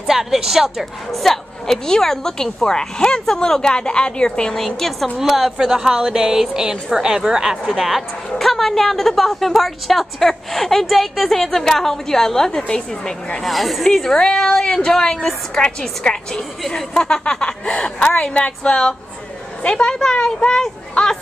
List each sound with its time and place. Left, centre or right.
0.0 s a woman's voice: centre
1.1 s a sound: centre
1.9 s a woman's voice: centre
4.6 s a woman's voice: centre
5.2 s a woman's voice: centre
7.6 s a woman's voice: centre; by 13.4 s left
13.4 s speech: centre
14.1 s a woman's voice: centre